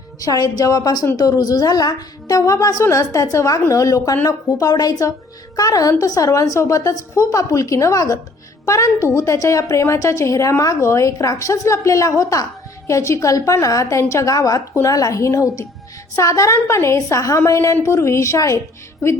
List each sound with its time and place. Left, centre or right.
0.3 s a woman's voice: left
4.3 s a woman's voice: left
14.3 s a woman's voice: left
14.8 s a woman's voice: left